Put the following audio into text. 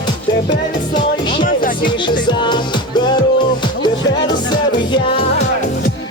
Тебе міцно і ще міцніше заберу тебе до себе я.